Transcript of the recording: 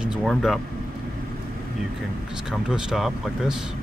Engine's warmed up. You can just come to a stop like this.